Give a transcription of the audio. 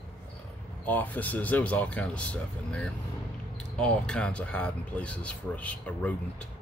Offices, there was all kinds of stuff in there. All kinds of hiding places for a rodent.